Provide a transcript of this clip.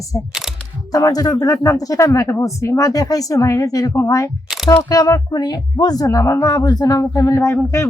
তো আমার যেটা ব্লাড নামতো সেটা আমি মাকে বলছি, মা দেখাইছে মায়ের যে এরকম হয়। তো ওকে আমার মানে বুঝতো না, আমার মা বুঝতো না, আমার ফ্যামিলি ভাই বোন কেউ।